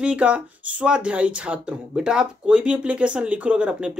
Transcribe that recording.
का स्वाध्यायी छात्र हूँ। बेटा आप कोई भी एप्लीकेशन लिख रहे हो, अगर अपने।